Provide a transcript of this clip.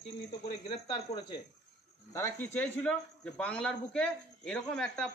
চিহ্নিত করে গ্রেপ্তার করেছে। তারা কি চেয়েছিল যে বাংলার বুকে এরকম একটা